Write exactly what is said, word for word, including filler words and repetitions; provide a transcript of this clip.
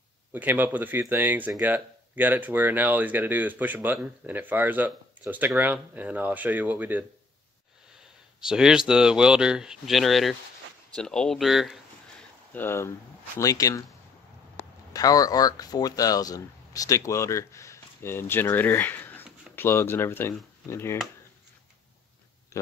We came up with a few things and got, got it to where now all he's gotta do is push a button and it fires up. So stick around and I'll show you what we did. So here's the welder generator. It's an older um, Lincoln Power Arc four thousand stick welder and generator, plugs and everything in here.